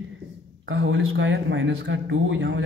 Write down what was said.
का whole square minus का 2 यहाँ हो।